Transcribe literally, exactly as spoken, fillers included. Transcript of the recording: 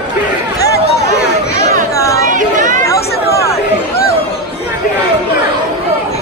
Good job. There you go. Throw some more. Woo!